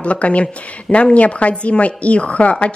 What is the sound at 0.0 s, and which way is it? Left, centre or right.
Speech, left.